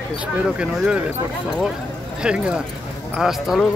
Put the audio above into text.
Espero que no llueve, por favor. Venga, hasta luego.